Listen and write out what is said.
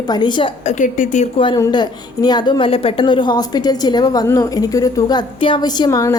പലിശ കെട്ടി തീർക്കുവാനുണ്ട്, ഇനി അതുമല്ല പെട്ടെന്നൊരു ഹോസ്പിറ്റൽ ചിലവ് വന്നു, എനിക്കൊരു തുക അത്യാവശ്യമാണ്.